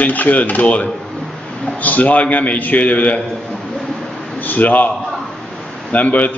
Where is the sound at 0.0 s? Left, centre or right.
Left.